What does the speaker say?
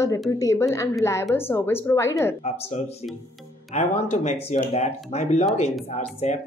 A reputable and reliable service provider. Absolutely. I want to make sure that my belongings are safe.